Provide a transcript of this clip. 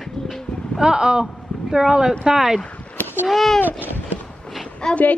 Uh-oh, they're all outside.